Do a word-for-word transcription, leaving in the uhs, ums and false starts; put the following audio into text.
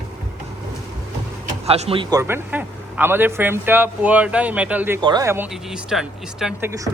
হাঁস মুরগি করবেন। হ্যাঁ, আমাদের ফ্রেমটা পুরোটাই মেটাল দিয়ে করা এবং এই যে স্ট্যান্ড স্ট্যান্ড থেকে শুরু।